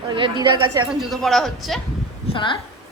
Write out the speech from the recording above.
দিদার কাছে এখন জুতো পরা হচ্ছে। সোনা।